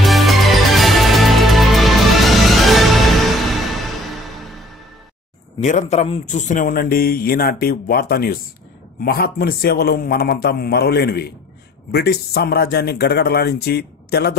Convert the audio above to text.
నిరంతరం చూస్తూనే ఉండండి ఈనాటి వార్తా న్యూస్. మహాత్ముని సేవలు మనమంతా మరవలేనివి. బ్రిటిష్ సామ్రాజ్యాన్ని గడగడలాడించి తెల్ల.